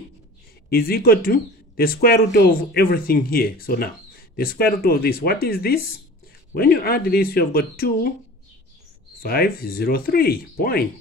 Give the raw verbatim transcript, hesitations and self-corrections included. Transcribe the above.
Is equal to the square root of everything here. So now, the square root of this, what is this? When you add this, you have got two five zero three point.